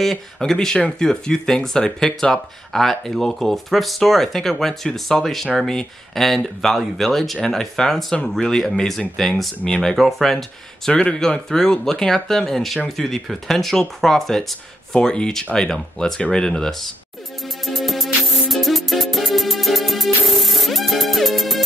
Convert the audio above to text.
I'm gonna be sharing with you a few things that I picked up at a local thrift store. I think I went to the Salvation Army and Value Village, and I found some really amazing things, me and my girlfriend. So we're gonna be going through, looking at them, and sharing through the potential profits for each item. Let's get right into this.